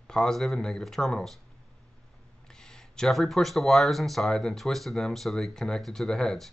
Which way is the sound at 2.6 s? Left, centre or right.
Centre.